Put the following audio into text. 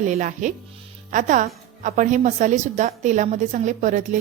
आलेला आहे. आता आपण हे मसालेसुद्धा तेलामध्ये चांगले परतले.